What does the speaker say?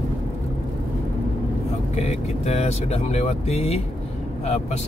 Okey, kita sudah melewati.